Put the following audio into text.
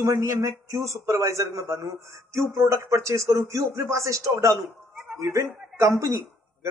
नहीं है मैं क्यों सुपरवाइजर में बनूं, क्यों प्रोडक्ट परचेज करूं, क्यों अपने पास स्टॉक डालूं। Even company.